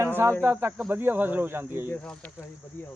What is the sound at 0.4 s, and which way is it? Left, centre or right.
Cricket, right.